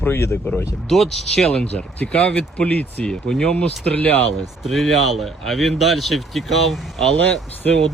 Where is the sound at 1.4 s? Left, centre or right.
Left.